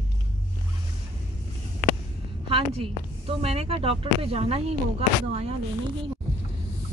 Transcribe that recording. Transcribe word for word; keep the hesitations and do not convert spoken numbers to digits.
हाँ जी, तो मैंने कहा डॉक्टर पे जाना ही होगा, दवाइयाँ लेनी ही।